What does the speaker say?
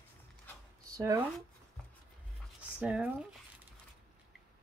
Zo. Zo.